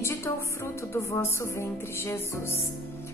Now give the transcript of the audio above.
Bendito é o fruto do vosso ventre, Jesus.